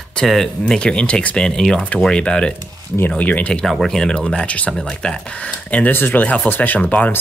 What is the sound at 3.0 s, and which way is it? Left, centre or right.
Speech, left.